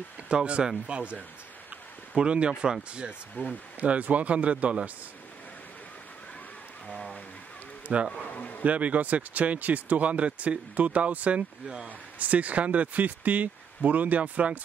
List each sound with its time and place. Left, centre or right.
0.3 s speech: centre
3.4 s speech: left
3.8 s speech: right
7.9 s speech: right
8.3 s bee: left
8.6 s speech: right
11.6 s speech: centre
12.2 s speech: right